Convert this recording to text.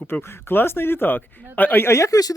Купив. Класний літак. А як його сюди?